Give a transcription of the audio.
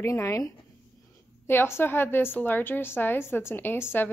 They also had this larger size that's an A7